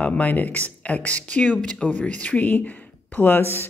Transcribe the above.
minus x cubed over 3 plus